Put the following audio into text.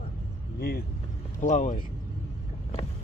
Не, плавает.